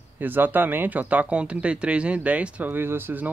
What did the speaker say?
Exatamente, ó, tá com 33N10, talvez vocês não